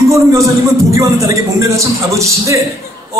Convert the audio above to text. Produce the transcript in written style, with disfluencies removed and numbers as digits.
김건웅 여사님은 보기와는 다르게 몸매가 참 다부지신데.